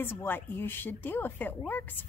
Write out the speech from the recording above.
Is what you should do if it works.